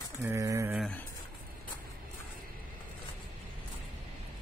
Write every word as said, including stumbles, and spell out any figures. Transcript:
Eh,